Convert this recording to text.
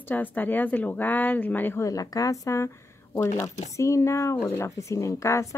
Las tareas del hogar, el manejo de la casa o de la oficina o de la oficina en casa.